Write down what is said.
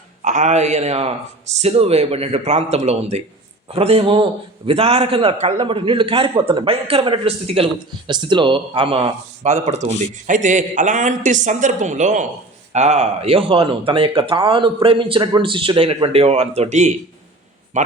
ఆయన సెలువు వేయబడినటువంటి ప్రాంతంలో ఉంది. హృదయము విదారకంగా కళ్ళమటి నీళ్లు కారిపోతున్నాయి. భయంకరమైనటువంటి స్థితిలో ఆమె బాధపడుతూ ఉంది. అయితే అలాంటి సందర్భంలో ఆ యోహాను తన యొక్క తాను ప్రేమించినటువంటి శిష్యుడైనటువంటి యోహానుతోటి.